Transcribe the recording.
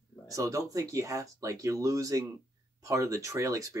Right. So don't think you have, like, you're losing part of the trail experience.